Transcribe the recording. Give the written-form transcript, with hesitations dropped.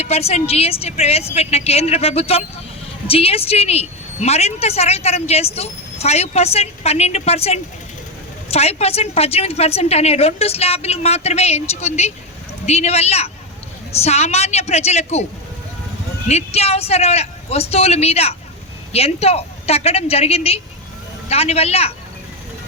Percent GST ప్రవేశపెట్టిన కేంద్ర ప్రభుత్వం జీఎస్టీని మరింత సరళతరం చేస్తూ 5%, 12%, 5%, 18% అనే రెండు స్లాబ్లు మాత్రమే ఎంచుకుంది. దీనివల్ల సామాన్య ప్రజలకు నిత్యావసర వస్తువుల మీద ఎంతో తగ్గడం జరిగింది. దానివల్ల.